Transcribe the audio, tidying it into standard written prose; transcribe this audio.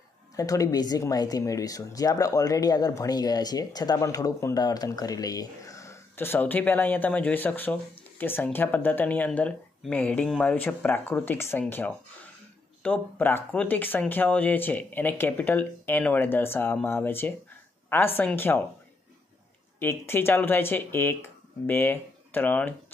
અને થોડી બેઝિક માહિતી મેળવીશું, જે આપણે ઓલરેડી આગળ ભણી ગયા છીએ, છતાં પણ થોડું પુનરાવર્તન કરી લઈએ. તો સૌથી પહેલાં અહીંયા તમે જોઈ શકશો કે સંખ્યા પદ્ધતિની અંદર મેં હેડિંગ માર્યું છે પ્રાકૃતિક સંખ્યાઓ. તો પ્રાકૃતિક સંખ્યાઓ જે છે એને કેપિટલ એન વડે દર્શાવવામાં આવે છે. આ સંખ્યાઓ એકથી ચાલુ થાય છે, 1, 2, 3.